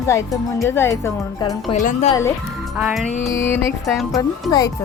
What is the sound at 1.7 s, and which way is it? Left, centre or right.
Speech, left.